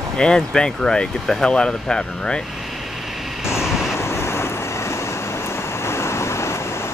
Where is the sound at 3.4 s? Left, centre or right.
Left.